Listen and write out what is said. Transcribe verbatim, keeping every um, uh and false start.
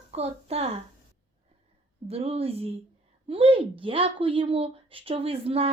Кота. Друзі, ми дякуємо, що ви з нами.